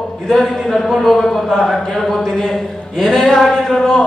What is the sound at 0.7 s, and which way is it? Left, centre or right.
A man's voice, centre.